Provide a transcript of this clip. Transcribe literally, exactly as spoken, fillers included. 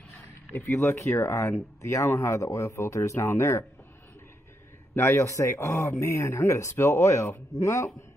If you look here on the Yamaha, the oil filter is down there. Now you'll say, oh man, I'm gonna spill oil. Well,